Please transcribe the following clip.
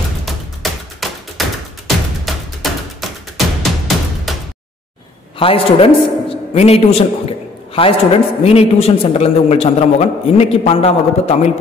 Hi students, Veenai tuition. Okay, hi students, Veenai tuition சென்டர்லேருந்து உங்கள் சந்திரமோகன். இன்னைக்கு 12ஆம் வகுப்பு தமிழ்.